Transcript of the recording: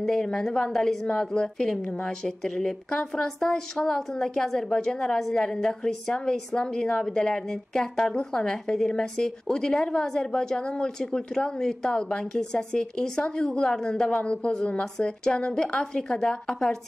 Erməni vandalizmi adlı film nümayiş etdirilib. Konfransda işğal altındakı Azərbaycan ərazilərində xristian və İslam dini abidələrinin qəddarlıqla məhv edilməsi, Udilər və Azərbaycanın multikultural mühitdə Alban kilsəsi, insan hüquqlarının davamlı pozulması, Cənubi Afrikada apartheid.